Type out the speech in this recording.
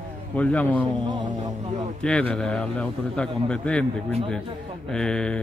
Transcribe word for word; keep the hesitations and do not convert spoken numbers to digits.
Vogliamo chiedere alle autorità competenti, quindi eh,